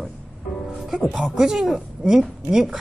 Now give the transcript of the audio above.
結構角人に。